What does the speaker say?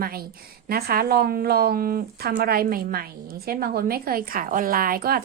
ๆนะคะ ลองทำอะไรใหม่ๆอย่างเช่นบางคนไม่เคยขายออนไลน์ก็อาจ